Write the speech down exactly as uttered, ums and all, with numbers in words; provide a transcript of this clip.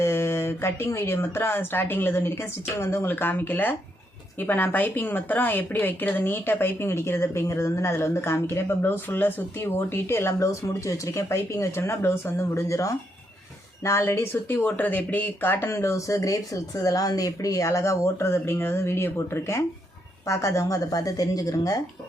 Cutting video மாத்திரம் ஸ்டார்டிங்கில் பண்ணியிருக்கேன், ஸ்டிச்சிங் வந்து உங்களுக்கு காமிக்கல. இப்போ நான் பைப்பிங் மாத்திரம் எப்படி வைக்கிறது, நீட்டாக பைப்பிங் அடிக்கிறது அப்படிங்கிறது வந்து நான் அதில் வந்து காமிக்கிறேன். இப்போ ப்ளவுஸ் ஃபுல்லாக சுற்றி ஓட்டிட்டு எல்லாம் ப்ளவுஸ் முடிச்சு வச்சுருக்கேன். பைப்பிங் வச்சோம்னா ப்ளவுஸ் வந்து முடிஞ்சிடும். நான் ஆல்ரெடி சுற்றி ஓட்டுறது எப்படி, cotton blouse, grape silks இதெல்லாம் வந்து எப்படி அழகாக ஓட்டுறது அப்படிங்கிறது வீடியோ போட்டிருக்கேன். பார்க்காதவங்க அதை பார்த்து தெரிஞ்சுக்கிறோங்க.